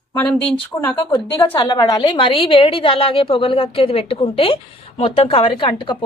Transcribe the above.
మనం దించుకున్నాక కొద్దిగా చల్లబడాలి. మరీ వేడిది అలాగే పొగలు కక్కేది పెట్టుకుంటే మొత్తం కవర్కి అంటుకపో.